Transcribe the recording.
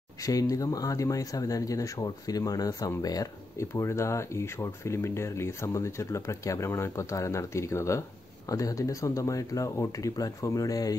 Shane Nigam ആദ്യമായി സംവിധാനം ചെയ്യുന്ന ഷോർട്ട് ഫിലിമാണ് സംവെയർ. ഇപ്പോഴിതാ ഈ ഷോർട്ട് ഫിലിമിന്റെ റിലീസ് സംബന്ധിച്ചിട്ടുള്ള പ്രഖ്യാപനമാണ് ഇപ്പോൾ താരം നടത്തിയിരിക്കുന്നത്. അദ്ദേഹത്തിന്റെ സ്വന്തമായിട്ടുള്ള OTT പ്ലാറ്റ്ഫോമിലൂടെ.